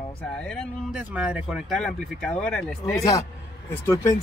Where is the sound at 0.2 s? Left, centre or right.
Centre.